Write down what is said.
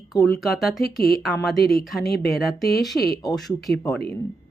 কলকাতা থেকে আমাদের এখানে বেড়াতে এসে অসুখে পড়েন।